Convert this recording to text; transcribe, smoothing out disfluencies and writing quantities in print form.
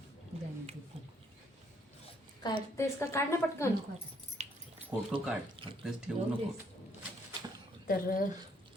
काढतेस का? काढ ना पटकन. फोटो काढ फक्त, ठेवू नको. तर.